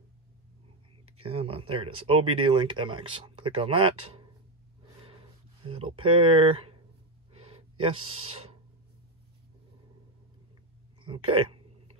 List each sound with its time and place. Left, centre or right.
1.2 s speech: centre
5.7 s speech: centre
7.3 s gasp: centre
11.1 s speech: centre